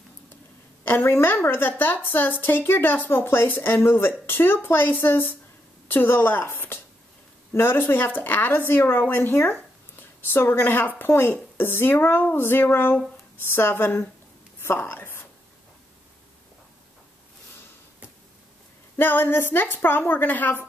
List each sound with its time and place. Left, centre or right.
0.8 s a woman's voice: left
14.6 s a sound: left
18.9 s speech: left